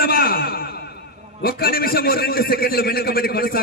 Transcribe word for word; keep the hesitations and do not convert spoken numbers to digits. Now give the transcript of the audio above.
ఒక్క నిమిషము రెండు సెకండ్లు వెనుకబడి కొనసాగు.